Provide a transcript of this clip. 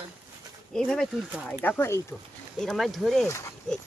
এইভাবে তুলতে হয়, দেখো এই তো এরকম ধরে।